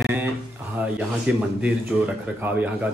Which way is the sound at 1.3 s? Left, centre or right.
Centre.